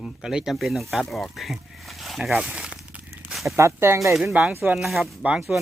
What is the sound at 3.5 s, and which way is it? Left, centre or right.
Speech, right.